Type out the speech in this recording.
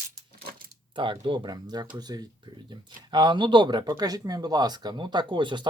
Так, добре, дякую за відповіді. Ну добре, покажіть мені, будь ласка, ну так ось.